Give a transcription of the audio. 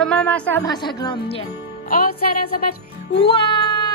To mama sama zaglądnie. O, Sara, zobacz. Wow!